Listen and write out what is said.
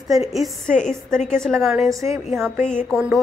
इस तरीके से लगाने से यहाँ पे ये कॉन्डोर।